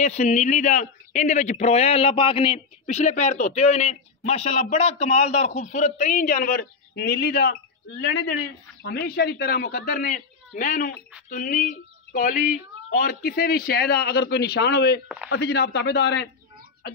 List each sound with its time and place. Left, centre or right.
0.0 s a man's voice: left